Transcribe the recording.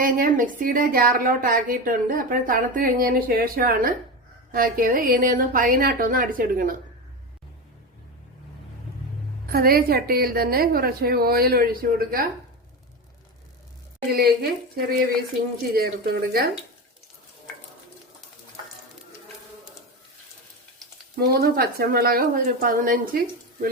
ഞാൻ മിക്സിയുടെ ജാറിലോട്ടാക്കിയിട്ടുണ്ട്. അപ്പോൾ തണുത്ത് കഴിഞ്ഞതിന് ശേഷമാണ് ആക്കിയത്. ഇതിനെ ഒന്ന് ഫൈനായിട്ടൊന്ന് അടിച്ചെടുക്കണം. അതേ ചട്ടിയിൽ തന്നെ കുറച്ച് ഓയിൽ ഒഴിച്ചു കൊടുക്കുക. ഇതിലേക്ക് ചെറിയ പീസ് ഇഞ്ചി ചേർത്ത് കൊടുക്കുക. 3 പച്ചമുളക്, ഒരു 15.